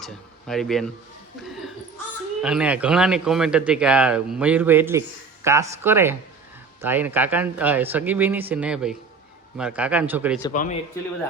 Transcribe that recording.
છે મારી બેન. અને ઘણાની કોમેન્ટ હતી કે આ મયુરભાઈ એટલી કાસ કરે તો આ એને કાકા સગી બેની છે ને ભાઈ, મારા કાકાની છોકરી છે. પણ અમે એકચ્યુઅલી બધા.